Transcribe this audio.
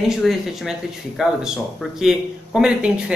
Do revestimento retificado, pessoal, porque como ele tem